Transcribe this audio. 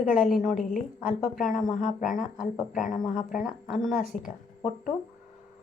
ಗಳಲ್ಲಿ ನೋಡಿ ಇಲ್ಲಿ ಅಲ್ಪಪ್ರಾಣ, ಮಹಾಪ್ರಾಣ, ಅಲ್ಪಪ್ರಾಣ, ಮಹಾಪ್ರಾಣ, ಅನುನಾಸಿಕ ಒಟ್ಟು.